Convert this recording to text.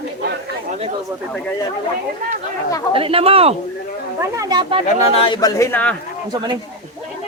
Dali na mo. Wala dapat. Kana na ibalhin na. Unsa man ni?